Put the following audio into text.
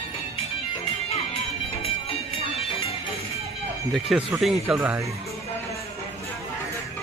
देखिए शूटिंग चल रहा है।